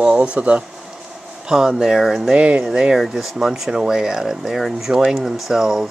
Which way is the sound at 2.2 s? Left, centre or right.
Right.